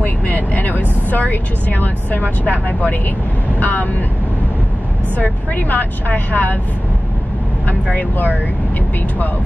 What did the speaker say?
Ointment, and it was so interesting. I learned so much about my body. So pretty much I'm very low in B12.